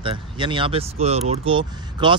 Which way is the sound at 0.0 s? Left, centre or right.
Centre.